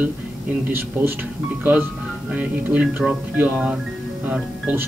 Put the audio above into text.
In this post, because it will drop your post.